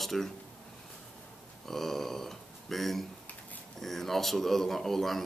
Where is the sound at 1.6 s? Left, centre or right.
Centre.